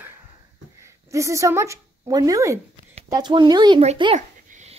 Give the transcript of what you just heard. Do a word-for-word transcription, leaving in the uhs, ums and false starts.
This is how much? One million. That's one million right there.